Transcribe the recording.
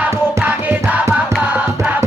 Muka kita bangga.